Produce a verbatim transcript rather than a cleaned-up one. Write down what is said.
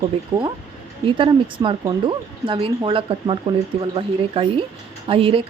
ಮಾಡ್ಕೋಬೇಕು. ಈ ಥರ ಮಿಕ್ಸ್ ಮಾಡಿಕೊಂಡು ನಾವೇನು ಹೋಳಾಗಿ ಕಟ್ ಮಾಡ್ಕೊಂಡಿರ್ತೀವಲ್ವ ಹೀರೆಕಾಯಿ, ಆ ಹೀರೆಕಾಯಿ.